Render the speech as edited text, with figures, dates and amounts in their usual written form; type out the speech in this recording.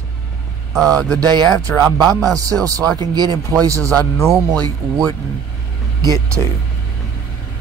The day after, I'm by myself so I can get in places I normally wouldn't get to.